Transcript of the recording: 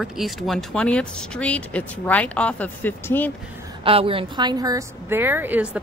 Northeast 120th Street. It's right off of 15th. We're in Pinehurst. There is the